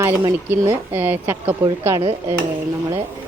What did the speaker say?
4 മണിക്ക് ഇന്ന് ചക്കപ്പുഴുക്കാണ് നമ്മൾ.